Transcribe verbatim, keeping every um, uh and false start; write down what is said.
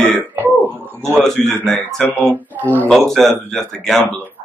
Yeah. Who else you just named? Timo. Mm. Folks was just a gambler.